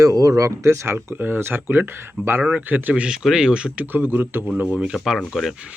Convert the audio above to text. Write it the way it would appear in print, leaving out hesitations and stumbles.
ও রক্তে সার্কুলেট বাড়ানোর ক্ষেত্রে বিশেষ করে এই ওষুধটি খুবই গুরুত্বপূর্ণ ভূমিকা পালন করে।